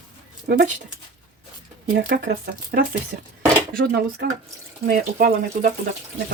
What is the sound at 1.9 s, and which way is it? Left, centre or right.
Speech, right.